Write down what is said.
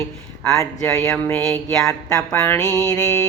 આજ અમે ગયા તા પાણી રે.